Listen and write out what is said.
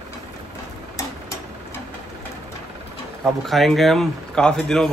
अब खाएंगे हम काफ़ी दिनों।